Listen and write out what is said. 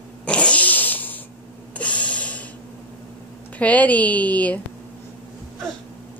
Pretty.